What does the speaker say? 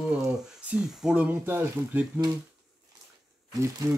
Si, pour le montage, donc les pneus. Les pneus.